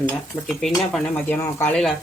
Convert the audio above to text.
இருந்தேன். பட் இப்போ என்ன பண்ணேன், மத்தியானம் காலையில்.